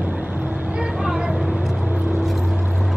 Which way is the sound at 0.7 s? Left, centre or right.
Right.